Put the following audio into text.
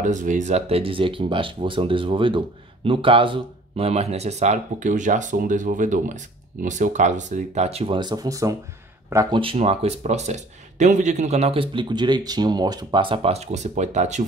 Várias vezes até dizer aqui embaixo que você é um desenvolvedor. No caso, não é mais necessário porque eu já sou um desenvolvedor, mas no seu caso você tem que estar ativando essa função para continuar com esse processo. Tem um vídeo aqui no canal que eu explico direitinho, mostro passo a passo de como você pode estar ativando.